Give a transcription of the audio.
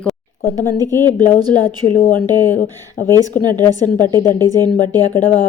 కొంతమందికి బ్లౌజుల అచ్చులు అంటే వేసుకున్న డ్రెస్ని బట్టి దాని డిజైన్ బట్టి అక్కడ.